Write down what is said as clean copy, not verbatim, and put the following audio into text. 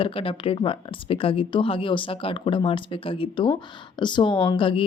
Card update ಮಾಡಿಸ್ಬೇಕಾಗಿತ್ತು, ಹಾಗೆ ಹೊಸ card ಕೂಡ ಮಾಡಿಸ್ಬೇಕಾಗಿತ್ತು. ಸೊ ಹಂಗಾಗಿ.